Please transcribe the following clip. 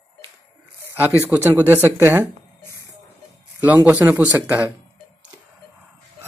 आप इस क्वेश्चन को देख सकते हैं, लॉन्ग क्वेश्चन में पूछ सकता है।